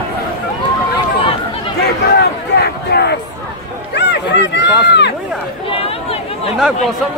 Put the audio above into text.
They're moving faster than we are. And they've got something.